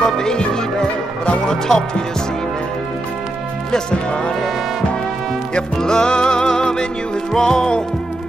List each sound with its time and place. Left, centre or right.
0.0 s music: centre
3.7 s speech: left
5.5 s music: centre